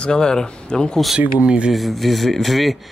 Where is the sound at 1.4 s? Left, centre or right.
Right.